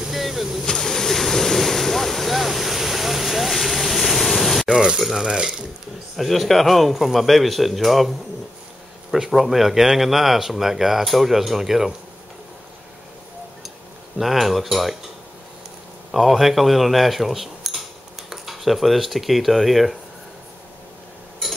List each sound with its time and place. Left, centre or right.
0.0 s vehicle: centre
0.7 s vehicle: centre
4.6 s frying: centre
5.2 s speech: centre
6.1 s speech: centre
9.1 s speech: centre
14.1 s speech: centre
16.1 s cutlery: centre
18.3 s speech: centre